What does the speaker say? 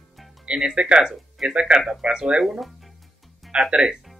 En este caso, esta carta pasó de 1 a 3.